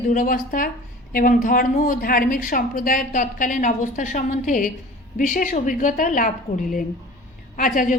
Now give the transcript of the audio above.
দুরবস্থা এবং ধর্ম ও ধার্মিক সম্প্রদায়ের তৎকালীন অবস্থা সম্বন্ধে বিশেষ অভিজ্ঞতা লাভ করিলেন। আচার্য।